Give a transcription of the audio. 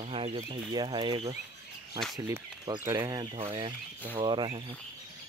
हाँ जो भैया है एगो मछली पकड़े हैं, धो रहे हैं।